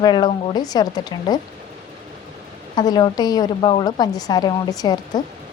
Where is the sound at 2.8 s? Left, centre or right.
Centre.